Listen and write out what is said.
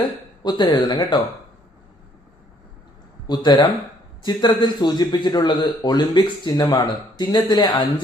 ഉത്തരം എഴുതണം കേട്ടോ. ഉത്തരം: ചിത്രത്തിൽ സൂചിപ്പിച്ചിട്ടുള്ളത് ഒളിമ്പിക്സ് ചിഹ്നമാണ്. ചിഹ്നത്തിലെ 5